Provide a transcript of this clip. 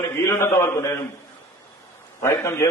వీలున్నంత వరకు నేను ప్రయత్నం.